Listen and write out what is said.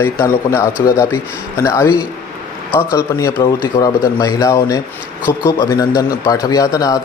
સહિતના લોકોને આશીર્વાદ આપી અને આવી અકલ્પનીય પ્રવૃત્તિ કરવા બદલ મહિલાઓને ખૂબ ખૂબ અભિનંદન પાઠવ્યા હતા. અને આ